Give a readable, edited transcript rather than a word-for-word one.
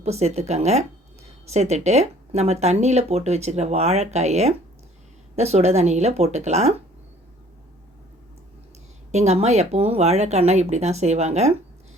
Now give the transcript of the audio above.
உப்பு சேர்த்துக்கோங்க. சேர்த்துட்டு நம்ம தண்ணியில் போட்டு வச்சுக்கிற வாழைக்காயை இந்த சுட தண்ணியில் போட்டுக்கலாம். எங்கள் அம்மா எப்பவும் வாழைக்காய்னா இப்படி தான் செய்வாங்க.